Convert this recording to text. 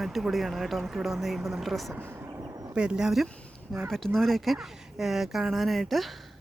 അടിപൊളിയാണ് കേട്ടോ. നമുക്കിവിടെ വന്നു കഴിയുമ്പോൾ നല്ല രസം. അപ്പോൾ എല്ലാവരും പറ്റുന്നവരെയൊക്കെ കാണാനായിട്ട്.